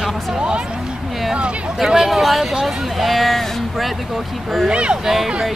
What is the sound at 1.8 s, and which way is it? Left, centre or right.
Speech, centre.